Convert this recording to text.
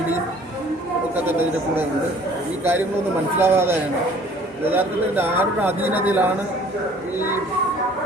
ഒക്കെ തന്നെ ഇതിന്റെ കൂടെ ഉണ്ട്. ഈ കാര്യങ്ങളൊന്നും മനസ്സിലാവാതെയാണ് യഥാർത്ഥത്തിൽ ആരുടെ അധീനതയിലാണ് ഈ.